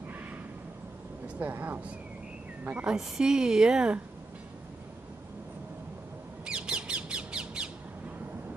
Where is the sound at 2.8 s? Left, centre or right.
Centre.